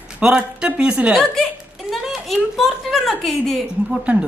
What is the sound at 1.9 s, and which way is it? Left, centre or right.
Speech, centre.